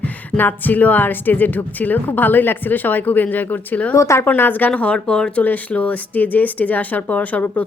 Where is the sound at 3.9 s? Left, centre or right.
Left.